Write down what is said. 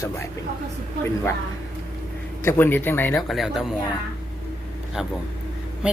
สบายเป็นหวัด จักเพิ่นเฮ็ดจั่งใดแล้วก็แล้วแต่หมอ ครับผม